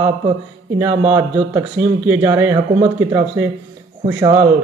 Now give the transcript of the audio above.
आप इनामात जो तकसीम किए जा रहे हैं हुकूमत की तरफ से खुशहाल।